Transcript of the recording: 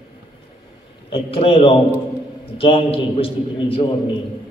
E credo che anche in questi primi giorni